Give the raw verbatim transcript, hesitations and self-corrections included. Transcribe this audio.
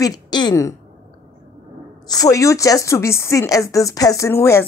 Fit in, for you just to be seen as this person who has.